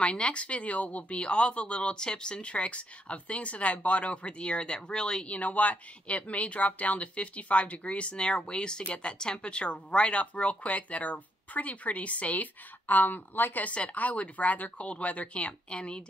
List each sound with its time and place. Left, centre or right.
0.0 s speech: left
5.3 s speech: left
12.8 s a woman's voice: left
13.7 s speech: left